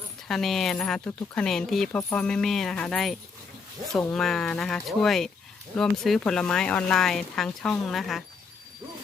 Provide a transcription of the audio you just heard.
คะแนนนะคะ ทุกๆคะแนนที่พ่อพ่อแม่แม่ๆนะคะ ได้ ส่งมานะคะ ช่วยร่วมซื้อผลไม้ออนไลน์ทางช่องนะคะ